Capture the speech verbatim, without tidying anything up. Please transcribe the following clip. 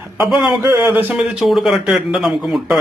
അപ്പൊ നമുക്ക് ഏകദേശം ഇത് ചൂട് കറക്റ്റ് ആയിട്ടുണ്ട്. നമുക്ക് മുട്ട.